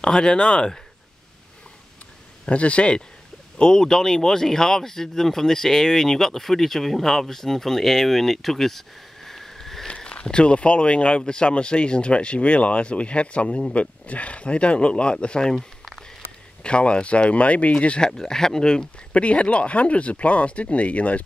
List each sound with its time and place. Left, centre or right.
0.0 s speech: centre
2.4 s speech: left
3.5 s speech: centre
9.8 s speech: left
15.5 s a sound: centre
16.6 s speech: left
18.1 s speech: centre
19.1 s speech: left